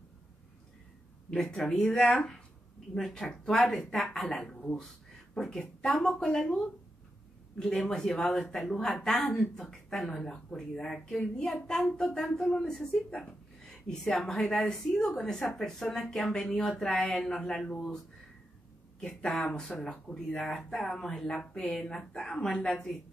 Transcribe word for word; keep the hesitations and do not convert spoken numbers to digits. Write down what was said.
Nuestra vida, nuestro actuar está a la luz, porque estamos con la luz y le hemos llevado esta luz a tantos que están en la oscuridad, que hoy día tanto, tanto lo necesitan. Y seamos agradecidos con esas personas que han venido a traernos la luz, que estábamos en la oscuridad, estábamos en la pena, estábamos en la tristeza.